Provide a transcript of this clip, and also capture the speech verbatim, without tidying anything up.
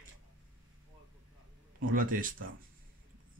Ho la testa.